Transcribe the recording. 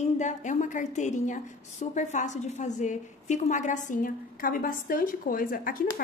Linda, é uma carteirinha super fácil de fazer, fica uma gracinha, cabe bastante coisa. Aqui na